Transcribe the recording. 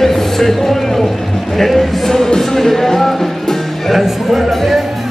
Ese pueblo que hizo lo suyo ya, la escuela bien.